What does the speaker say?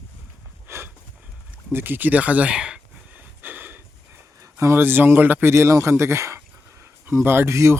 যে কী কী দেখা যায়। আমরা যে জঙ্গলটা পেরিয়ে এলাম, ওখান থেকে বার্ড ভিউ।